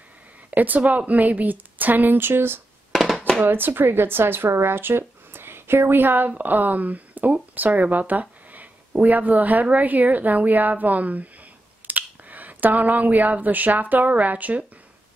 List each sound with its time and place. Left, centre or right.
0.5 s speech: right
2.9 s a sound: centre
3.4 s speech: right